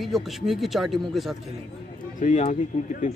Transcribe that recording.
जो कश्मीर की 4 टीमों के साथ खेलेंगे। तो यहाँ की कुल कितनी?